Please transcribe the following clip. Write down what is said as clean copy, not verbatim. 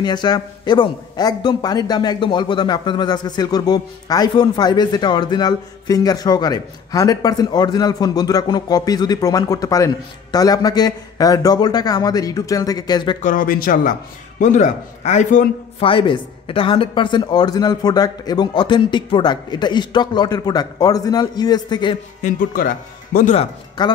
নিয়ে আসা এবং একদম পানির দামে, একদম অল্প দামে আপনাদের মাঝে আজকে সেল করবো আইফোন 5s, যেটা অরিজিনাল ফিঙ্গার সহকারে 100% অরিজিনাল ফোন। বন্ধুরা, কোনো কপি যদি প্রমাণ করতে পারেন তাহলে আপনাকে ডবল টাকা আমাদের ইউটিউব চ্যানেল থেকে ক্যাশব্যাক করা হবে ইনশাল্লাহ। বন্ধুরা, আইফোন 5s এটা 100% অরিজিনাল প্রোডাক্ট এবং অথেন্টিক প্রোডাক্ট, এটা স্টক লটের product, original US থেকে ইনপুট করা। বন্ধুরা, কালার।